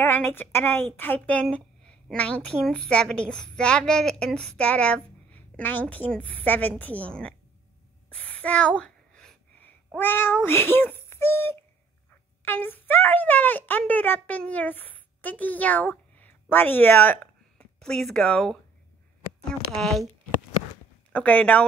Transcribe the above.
And I typed in 1977 instead of 1917. So, well, you see, I'm sorry that I ended up in your studio. But yeah, please go. Okay. Okay, now.